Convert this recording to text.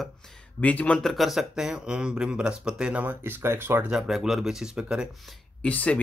बीज मंत्र कर सकते हैं, ओम ब्रीम बृहस्पते नमः, इसका 108 जाप रेगुलर बेसिस पे करें, इससे भी।